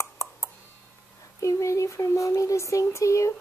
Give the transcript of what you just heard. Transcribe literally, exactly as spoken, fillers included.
You ready for mommy to sing to you?